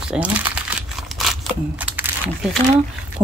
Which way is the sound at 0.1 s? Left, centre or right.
Centre.